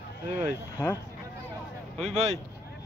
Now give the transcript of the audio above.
এই ভাই। হ্যাঁ ভাই।